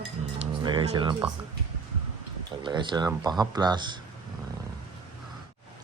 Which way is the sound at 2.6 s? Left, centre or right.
Centre.